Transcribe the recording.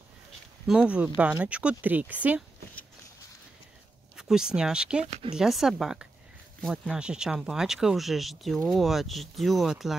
Новую баночку Трикси. Вкусняшки для собак. Вот наша собачка уже ждет, ждет.